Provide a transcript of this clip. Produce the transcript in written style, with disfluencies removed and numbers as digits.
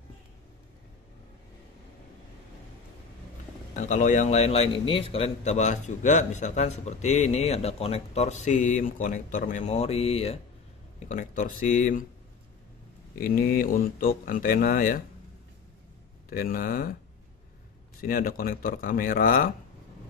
Nah, kalau yang lain-lain ini sekalian kita bahas juga, misalkan seperti ini ada konektor SIM, konektor memori ya. Ini konektor SIM. Ini untuk antena ya. Antena. Sini ada konektor kamera.